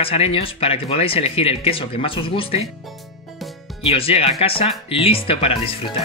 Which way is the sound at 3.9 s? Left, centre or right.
Centre.